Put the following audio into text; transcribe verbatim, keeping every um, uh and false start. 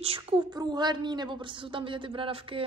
Trošičku průhledný, nebo prostě jsou tam vidět ty bradavky.